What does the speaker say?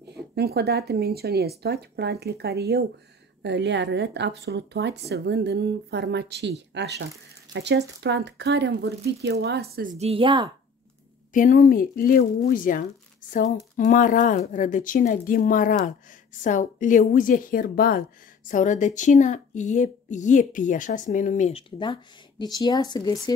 Încă o dată menționez, toate plantele care eu le arăt, absolut toate se vând în farmacii. Așa, această plantă care am vorbit eu astăzi de ea, pe nume leuzia sau maral, rădăcina de maral sau leuzia herbal sau rădăcina iepie, așa se mai numește, da? Deci ea se găsește.